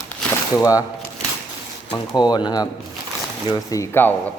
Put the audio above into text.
กับตัว บังโคลนนะครับ อยู่49กับ